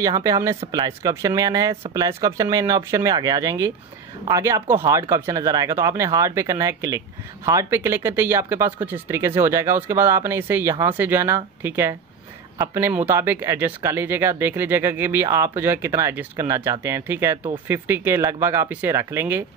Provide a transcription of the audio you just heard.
यहाँ पे हमने स्प्लाइस के ऑप्शन में आना है। स्प्लाइस के ऑप्शन में इन ऑप्शन में आगे आ जाएंगे। आगे आपको हार्ड का ऑप्शन नज़र आएगा, तो आपने हार्ड पे करना है क्लिक। हार्ड पे क्लिक करते ही आपके पास कुछ इस तरीके से हो जाएगा। उसके बाद आपने इसे यहाँ से जो है ना, ठीक है, अपने मुताबिक एडजस्ट कर लीजिएगा, देख लीजिएगा कि भी आप जो है कितना एडजस्ट करना चाहते हैं, ठीक है। तो 50 के लगभग आप इसे रख लेंगे।